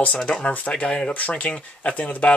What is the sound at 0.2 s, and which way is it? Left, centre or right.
Speech, left.